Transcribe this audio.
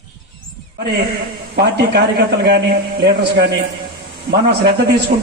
మరి పార్టీ కార్యకర్తలు కానీ లీడర్స్ కానీ మనం శ్రద్ధ తీసుకుంటే.